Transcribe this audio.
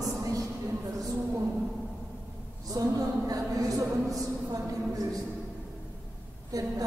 Nicht in Versuchung, sondern erlöse uns von dem Bösen. Denn